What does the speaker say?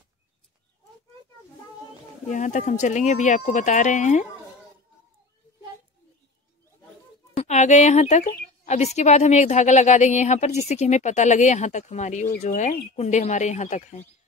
यहाँ तक हम चलेंगे, अभी आपको बता रहे हैं। आ गए यहाँ तक। अब इसके बाद हम एक धागा लगा देंगे यहाँ पर, जिससे कि हमें पता लगे यहाँ तक हमारी वो जो है कुंडे हमारे यहाँ तक हैं।